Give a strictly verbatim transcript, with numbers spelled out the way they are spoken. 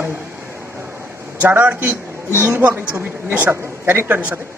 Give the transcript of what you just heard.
যারা আর কি এই ইনভলভ এই ছবিটা এর সাথে, ক্যারেক্টারের সাথে।